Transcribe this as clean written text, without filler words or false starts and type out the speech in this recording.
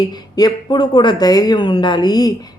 ఎప్పుడు కూడా ధైర్యం ఉండాలి.